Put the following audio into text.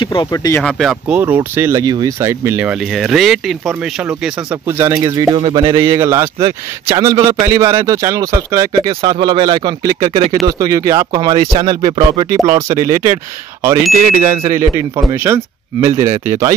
Property यहाँ पे आपको रोड से लगी हुई साइट मिलने वाली है। Rate, information, location सब कुछ जानेंगे इस वीडियो में, बने रहिएगा लास्ट तक। चैनल पर अगर पहली बार आए तो चैनल को सब्सक्राइब करके साथ वाला bell icon click करके रखिए दोस्तों, क्योंकि आपको हमारे इस चैनल पे प्रॉपर्टी प्लॉट से रिलेटेड और इंटीरियर डिजाइन से रिलेटेड इन्फॉर्मेशन मिलती रहती है। तो आइए।